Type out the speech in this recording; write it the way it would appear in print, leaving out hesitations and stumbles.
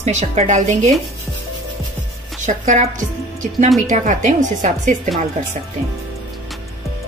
इसमें शक्कर डाल देंगे। शक्कर आप जितना मीठा खाते हैं उस हिसाब से इस्तेमाल कर सकते हैं।